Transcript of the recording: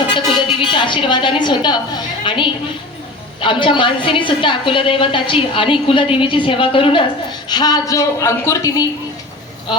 फक्त कुलदेवीच्या आशीर्वादानेच होतं आणि आमच्या मानसीने सुद्धा कुलदैवताची आणि कुलदेवीची सेवा करूनच हा जो अंकुर तिने.